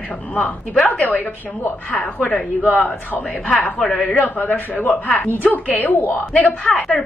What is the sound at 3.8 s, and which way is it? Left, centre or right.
Speech, centre.